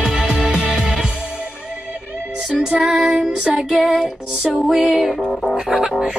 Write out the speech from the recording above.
Sometimes I get so weird.